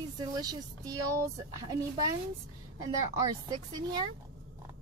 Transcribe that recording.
These Delicious Deals honey buns, and there are 6 in here.